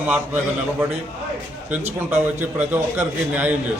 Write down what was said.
మాట మీద నిలబడి పెంచుకుంటా వచ్చి ప్రతి ఒక్కరికి న్యాయం చేస్తారు.